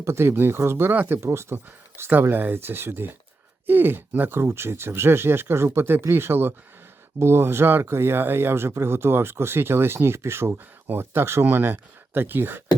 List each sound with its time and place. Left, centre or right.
0.0 s speech: right
1.2 s speech: right